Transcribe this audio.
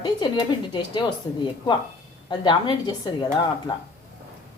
శనగపిండి టేస్టే వస్తుంది ఎక్కువ, అది డామినేట్ చేస్తుంది కదా అట్లా.